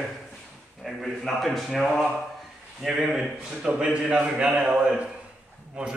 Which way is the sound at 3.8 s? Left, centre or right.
Right.